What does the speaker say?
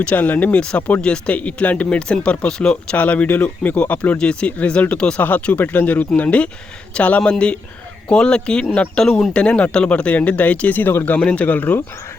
Channel అండి. మీరు support చేస్తే ఇట్లాంటి మెడిసిన్ పర్పస్లో చాలా వీడియోలు మీకు అప్లోడ్ చేసి రిజల్ట్తో సహా చూపెట్టడం జరుగుతుందండి. చాలామంది కోళ్ళకి నట్టలు ఉంటేనే నట్టలు పడతాయండి. దయచేసి ఇది ఒకటి గమనించగలరు.